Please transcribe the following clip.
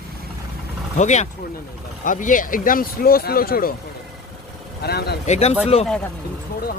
हो गया। अब ये एकदम स्लो स्लो छोड़ो, आराम आराम, एकदम स्लो। छोड़ो।